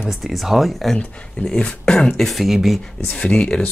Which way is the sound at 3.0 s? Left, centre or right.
Centre.